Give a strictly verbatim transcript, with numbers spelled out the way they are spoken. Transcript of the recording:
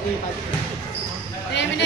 Three minutes.